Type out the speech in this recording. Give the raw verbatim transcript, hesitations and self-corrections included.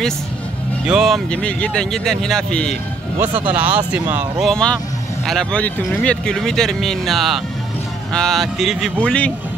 يوم جميل جدا جدا هنا في وسط العاصمة روما، على بعد ثمانمائة كيلومتر من آه، آه، تريفيبولي.